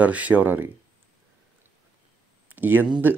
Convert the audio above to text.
Certiorari. എന്ത്